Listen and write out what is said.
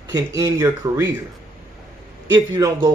can end your career if you don't go